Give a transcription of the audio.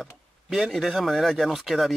Bien, y de esa manera ya nos queda bien.